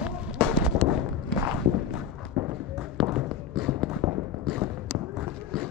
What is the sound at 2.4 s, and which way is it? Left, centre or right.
Run, right.